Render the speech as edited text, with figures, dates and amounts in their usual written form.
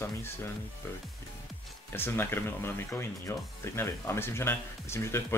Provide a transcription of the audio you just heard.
Samý silný proti. Já jsem nakrmil omylem někoho jinýho, teď nevím. A myslím, že ne, myslím, že to je v